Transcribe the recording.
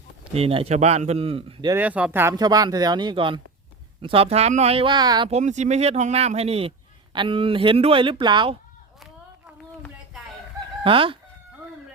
นี่นะชาวบ้านเพิ่นเดี๋ยวสอบถามชาวบ้านแถวๆนี้ก่อน สอบถามหน่อยว่าผมสิไม่เฮ็ดห้องน้ำให้นี่ อันเห็นด้วยหรือเปล่า โอ้ก็งมเลยไก่ ฮะ งม.